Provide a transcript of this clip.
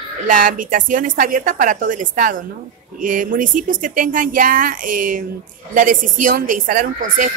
La invitación está abierta para todo el estado, ¿no? Municipios que tengan ya la decisión de instalar un consejo.